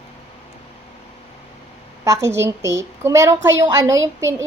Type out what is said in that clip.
Packaging tape. Kung meron kayong ano, yung